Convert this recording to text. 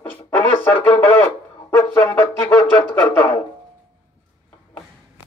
Police circle Baraut उक्त संपत्ति को जब्त करता हूँ।